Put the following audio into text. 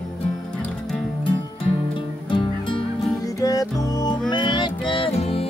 Y que tú me querías.